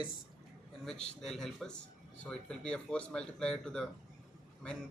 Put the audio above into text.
In which they'll help us. So it will be a force multiplier to the men.